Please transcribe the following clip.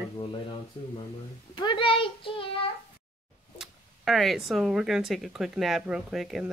Go lay down too, Mama. But I can't. Alright, so we're gonna take a quick nap real quick and